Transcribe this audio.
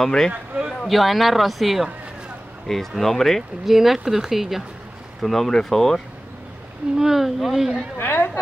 ¿Nombre? Joana Rocío. ¿Y tu nombre? Gina Trujillo. ¿Tu nombre, por favor?